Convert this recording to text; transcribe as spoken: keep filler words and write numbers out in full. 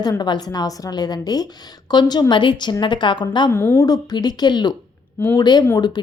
ఉండవలసిన అవసరం లేదండి. కొంచెం మరీ చిన్నది కాకుండా మూడు పిడికెళ్ళు, మూడే మూడు.